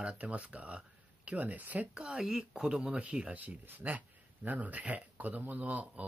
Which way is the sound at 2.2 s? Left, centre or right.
Centre.